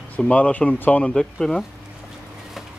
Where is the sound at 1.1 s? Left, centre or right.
Centre.